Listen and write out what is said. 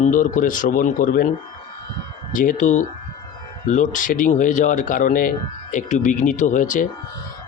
সুন্দর করে শ্রবণ করবেন। যেহেতু লোডশেডিং হয়ে যাওয়ার কারণে একটু বিঘ্নিত হয়েছে।